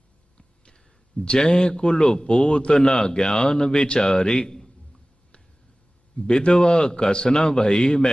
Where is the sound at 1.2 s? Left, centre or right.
Left.